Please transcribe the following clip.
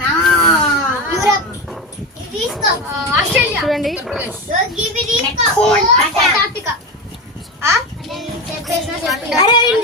Europe. Australia. చూడండి. Antarctica. అరే.